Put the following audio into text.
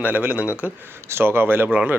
നിലവിൽ നിങ്ങൾക്ക് stock available ആണ്.